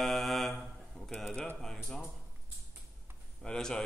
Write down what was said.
Au Canada, par exemple. Là, j'aurais